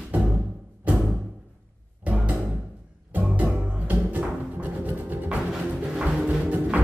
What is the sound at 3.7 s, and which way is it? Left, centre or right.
Music, right.